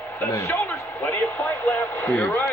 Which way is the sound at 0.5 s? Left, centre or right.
Left.